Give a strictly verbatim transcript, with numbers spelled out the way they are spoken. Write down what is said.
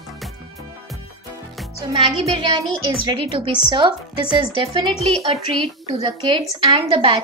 So Maggi biryani is ready to be served. This is definitely a treat to the kids and the bachelors.